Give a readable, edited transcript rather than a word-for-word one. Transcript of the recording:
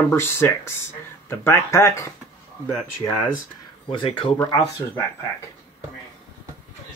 Number 6. The backpack that she has was a Cobra officer's backpack.